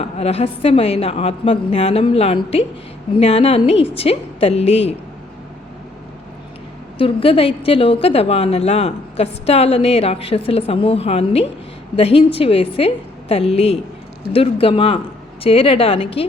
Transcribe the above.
రహస్యమైన ఆత్మజ్ఞానం లాంటి జ్ఞానాన్ని ఇచ్చే తల్లి. దుర్గదైత్యలోక దవానల, కష్టాలనే రాక్షసుల సమూహాన్ని దహించి వేసే తల్లి. దుర్గమ, చేరడానికి.